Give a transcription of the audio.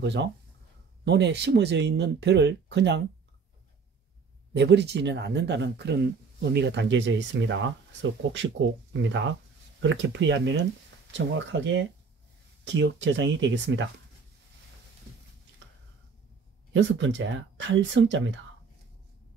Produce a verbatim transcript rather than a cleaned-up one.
거죠. 논에 심어져 있는 벼를 그냥 내버리지는 않는다는 그런 의미가 담겨져 있습니다. 그래서 곡식곡입니다. 그렇게 풀이하면 정확하게 기억 저장이 되겠습니다. 여섯 번째, 탈성자입니다.